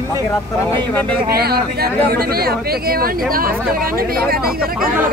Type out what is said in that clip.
මගේ රත්තරන් අයියේ වැඳලා කියනවා. අපිටත් ඕනේ මේ අපේ ගෙවල් නිදහස් කරගන්න මේ වැඩ ඉවර කරන්න.